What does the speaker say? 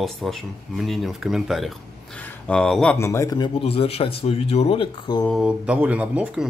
Вашим мнением в комментариях. Ладно, на этом я буду завершать свой видеоролик. Доволен обновками.